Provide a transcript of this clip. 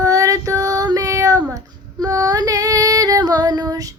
তুমি আমার মনের মানুষ।